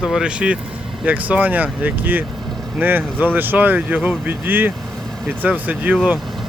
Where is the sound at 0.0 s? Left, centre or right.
Centre.